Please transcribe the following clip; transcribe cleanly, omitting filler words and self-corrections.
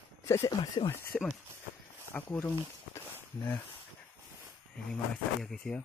Sik, sik, Mas, sik, Mas, sik, Mas. Aku urung. Nah. Ini masak ya guys ya.